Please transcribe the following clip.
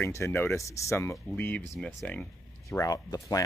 To notice some leaves missing throughout the plant.